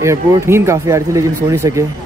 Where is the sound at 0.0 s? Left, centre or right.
Centre.